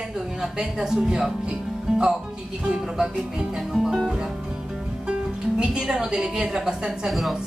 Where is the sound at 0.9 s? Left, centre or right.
Centre.